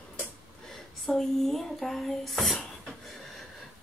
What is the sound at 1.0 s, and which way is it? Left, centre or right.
Speech, centre.